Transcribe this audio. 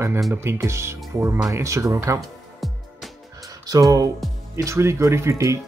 And then the pink is for my Instagram account. So it's really good if you date.